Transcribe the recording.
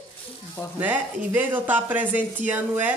Né? Em vez de eu estar presenteando ela,